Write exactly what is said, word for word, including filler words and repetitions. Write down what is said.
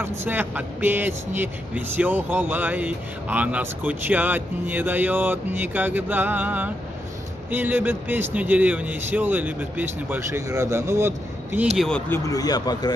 От песни веселой, она скучать не дает никогда. И любит песню деревни и села, и любит песню большие города. Ну вот, книги вот люблю я, по крайней мере.